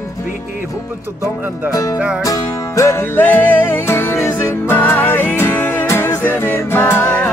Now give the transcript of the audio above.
Be. Hopelijk tot dan en daar. Dag. Pretty ladies in my ears and in my